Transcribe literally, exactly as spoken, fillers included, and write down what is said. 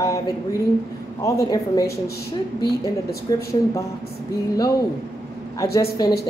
Private reading. All that information should be in the description box below. I just finished.